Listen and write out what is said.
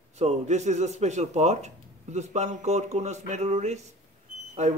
So this is a special part of the spinal cord, conus medullaris. I